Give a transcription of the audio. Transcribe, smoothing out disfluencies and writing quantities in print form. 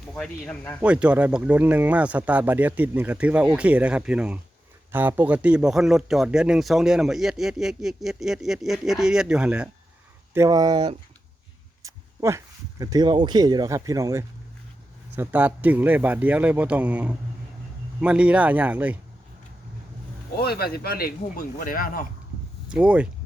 บ่ค่อยดีนำนะ โอ้ยจอดไว้บักดนหนึ่งมาสตาร์ทบาดเดียวติดนี่ก็ถือว่าโอเคนะครับพี่น้อง ถ้าปกติบอกคนรถจอดเดือนหนึ่ง2 เดือนน่ะบ่เอียดเอียดเอียดเอียดเอียดเอียดเอียดเอียดเอียดเอียดเอียดอยู่หั่นแหละแต่ว่าว้าก็ถือว่าโอเคอยู่แล้วครับพี่น้องเอ้ยสตาร์ทจึงเลยบาทเดียวเลยบ่ต้องมาลีลายากเลย โอ้ยว่าสิไปเอาเหล็กหูบึงก็บ่ได้บ้างเนาะ โอ้ย